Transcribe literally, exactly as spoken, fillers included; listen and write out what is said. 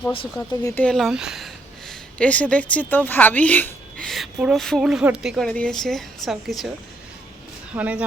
শুকাতে দিতে এলাম, এসে দেখছি তো ভাবি পুরো ফুল ভর্তি করে দিয়েছে সব কিছু, মানে।